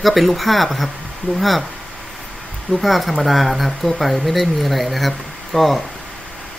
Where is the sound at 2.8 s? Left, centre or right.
Centre.